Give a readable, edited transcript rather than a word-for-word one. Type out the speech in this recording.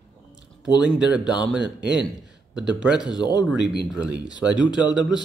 pulling their abdomen in, but the breath has already been released. So I do tell them, listen,